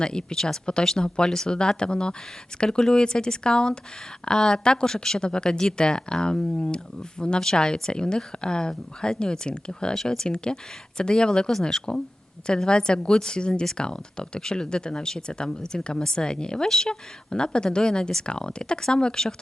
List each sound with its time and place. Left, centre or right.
0.0 s speech: centre